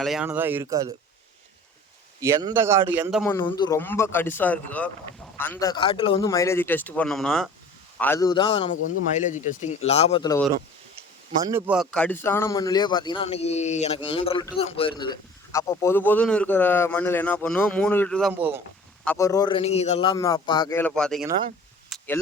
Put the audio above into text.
நிலையானதாக இருக்காது. எந்த காடு எந்த மண் வந்து ரொம்ப கடிசாக இருக்குதோ அந்த காட்டில் வந்து மைலேஜ் டெஸ்ட் பண்ணோம்னா அதுதான் நமக்கு வந்து மைலேஜ் டெஸ்டிங் லாபத்தில் வரும். மண் இப்போ கடிசான மண்ணுலேயே பார்த்தீங்கன்னா அன்றைக்கி எனக்கு 3.5 லிட்டரு தான் போயிருந்தது. அப்போ பொது பொதுன்னு இருக்கிற மண்ணில் என்ன பண்ணும், 3 லிட்டரு தான் போகும். அப்போ ரோடு ரன்னிங் இதெல்லாம் பார்க்கையில பார்த்தீங்கன்னா.